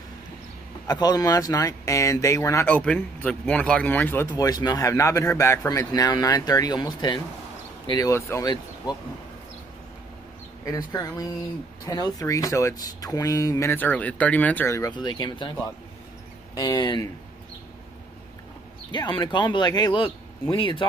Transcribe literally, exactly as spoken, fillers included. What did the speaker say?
I called them last night, and they were not open. It's like one o'clock in the morning, so I left the voicemail. Have not been heard back from. It's now nine thirty, almost ten. It, it was, oh, it's, well, it is currently ten oh three, so it's twenty minutes early. It's thirty minutes early, roughly. They came at ten o'clock. And, yeah, I'm gonna call and be like, hey, look, we need to talk.